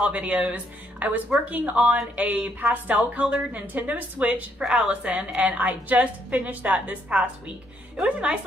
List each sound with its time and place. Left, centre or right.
0.0 s speech: centre